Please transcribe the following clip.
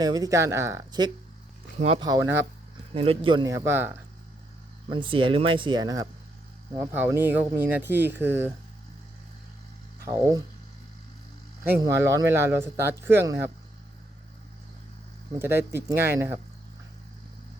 วิธีการเช็คหัวเผานะครับ ในรถยนต์เนี่ยครับว่า มันเสียหรือไม่เสียนะครับ หัวเผานี่ก็มีหน้าที่คือ เผา ให้หัวร้อนเวลาเราสตาร์ทเครื่องนะครับ มันจะได้ติดง่ายนะครับ